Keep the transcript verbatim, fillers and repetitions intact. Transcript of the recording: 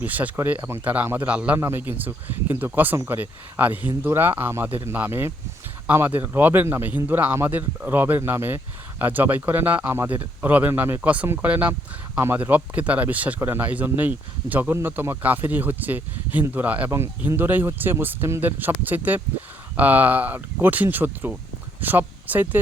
বিশ্বাস করে এবং তারা আমাদের আল্লাহর নামে কিন্তু কিন্তু কসম করে। আর হিন্দুরা আমাদের নামে, আমাদের রবের নামে, হিন্দুরা আমাদের রবের নামে জবাই করে না, আমাদের রবের নামে কসম করে না, আমাদের রবকে তারা বিশ্বাস করে না। এই জন্যেই জঘন্যতম কাফেরই হচ্ছে হিন্দুরা, এবং হিন্দুরাই হচ্ছে মুসলিমদের সবচাইতে কঠিন শত্রু, সবচাইতে।